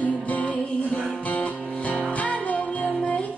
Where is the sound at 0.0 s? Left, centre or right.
Left.